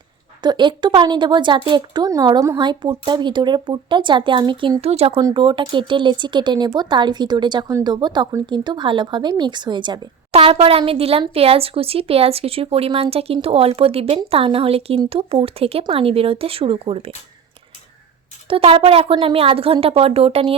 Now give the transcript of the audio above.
তো একটু পানি দেবো যাতে একটু নরম হয় পুরটা, ভিতরের পুরটা, যাতে আমি কিন্তু যখন ডোটা কেটে লেচি কেটে নেব তার ভিতরে যখন দেবো তখন কিন্তু ভালোভাবে মিক্স হয়ে যাবে। তারপর আমি দিলাম পেঁয়াজ কুচি। পেঁয়াজ কুচির পরিমাণটা কিন্তু অল্প দিবেন, তা না হলে কিন্তু পুর থেকে পানি বেরোতে শুরু করবে। তো তারপর এখন আমি আধ ঘন্টা পর ডোটা নিয়ে